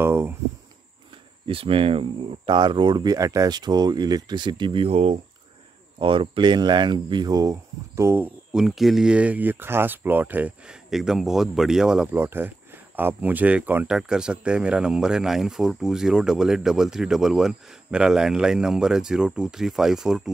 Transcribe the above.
इसमें टार रोड भी अटैच्ड हो, इलेक्ट्रिसिटी भी हो और प्लेन लैंड भी हो, तो उनके लिए ये ख़ास प्लॉट है, एकदम बहुत बढ़िया वाला प्लॉट है। आप मुझे कांटेक्ट कर सकते हैं। मेरा नंबर है 9420883311। मेरा लैंडलाइन नंबर है 02354।